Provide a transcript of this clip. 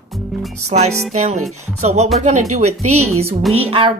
Sliced thinly. So what we're going to do with these, we are